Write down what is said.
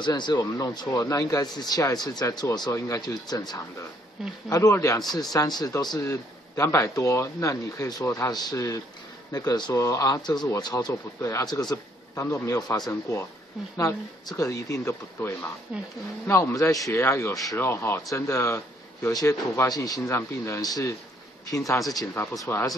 真的是我们弄错，那应该是下一次再做的时候，应该就是正常的。如果两次、三次都是200多，那你可以说他是那个说啊，这个是我操作不对啊，这个是当作没有发生过，那这个一定都不对嘛。那我们在血压有时候哈，真的有一些突发性心脏病人是平常是检查不出来，他是。